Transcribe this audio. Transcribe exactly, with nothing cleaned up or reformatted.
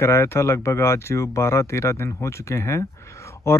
कराया था, लगभग आज बारह तेरह दिन हो चुके हैं। और।